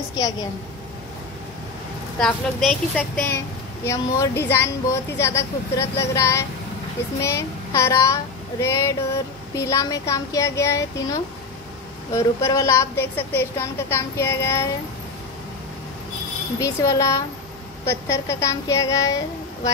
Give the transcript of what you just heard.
किया गया है। तो आप लोग देख ही सकते हैं यह मोर डिज़ाइन बहुत ही ज़्यादा खूबसूरत लग रहा है। इसमें हरा, रेड और पीला में काम किया गया है तीनों। और ऊपर वाला आप देख सकते हैं स्टोन का काम किया गया है, बीच वाला पत्थर का काम किया गया है।